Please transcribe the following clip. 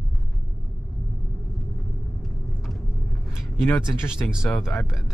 You know, it's interesting. So